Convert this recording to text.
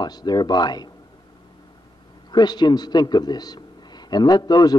Thereby. Christians, think of this, and let those of